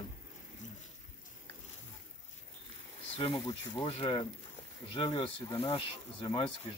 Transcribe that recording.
Svemogući Bože, želio si da naš zemaljski